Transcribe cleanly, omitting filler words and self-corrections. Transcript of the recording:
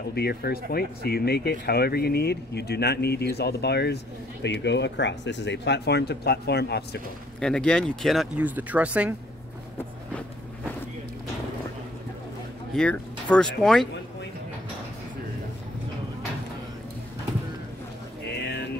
Will be your first point. So you make it however you need. You do not need to use all the bars, but you go across. This is a platform to platform obstacle. And again, you cannot use the trussing. Here, first point. 1 point. And